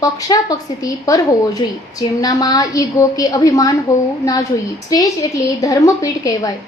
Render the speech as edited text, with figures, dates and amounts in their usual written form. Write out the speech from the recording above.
પક્ષાપક્ષીથી પર હોવો જોઈએ, જેમનામાં ઈગો કે અભિમાન હોવું ના જોઈએ. સ્ટેજ એટલે ધર્મપીઠ કહેવાય.